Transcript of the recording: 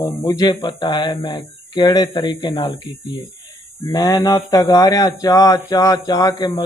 मुझे पता है मैं केड़े तरीके नाल की है। मैं ना तगारियां चा चा चा के।